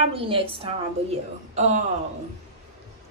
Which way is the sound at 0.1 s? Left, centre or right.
Centre.